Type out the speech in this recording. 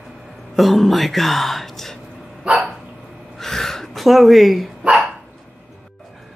Oh my God. Chloe.